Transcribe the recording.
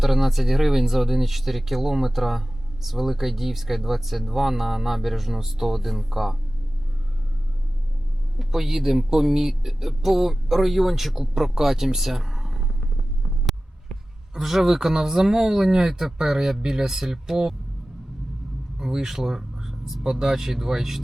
13 гривень за 1,4 кілометра з Великої Діївської 22 на набережну 101К. Поїдемо по райончику, прокатимося. Вже виконав замовлення, і тепер я біля Сільпо. Вийшло з подачі 2,4.